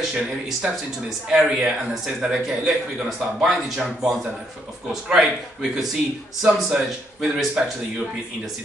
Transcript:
If he steps into this area and then says that, okay, look, we're going to start buying the junk bonds, then of course, great, we could see some surge with respect to the European indices.